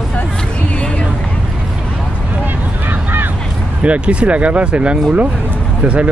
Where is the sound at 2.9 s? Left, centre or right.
Right.